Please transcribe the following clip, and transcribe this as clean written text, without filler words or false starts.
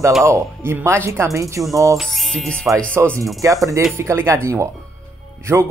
Lá, ó, e magicamente o nó se desfaz sozinho. Quer aprender? Fica ligadinho, ó. Jogou.